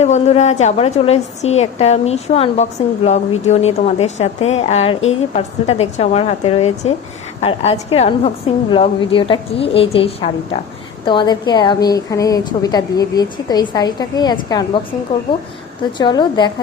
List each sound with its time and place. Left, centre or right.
0.0 s a woman's voice: left
16.0 s a woman's voice: centre